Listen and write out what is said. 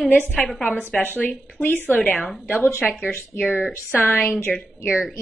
This type of problem especially, please slow down, double check your signs, your